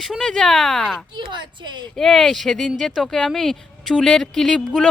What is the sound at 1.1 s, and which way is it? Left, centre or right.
Music, right.